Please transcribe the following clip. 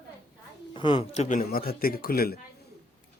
টুপি নে, মাথার থেকে খুলে লে।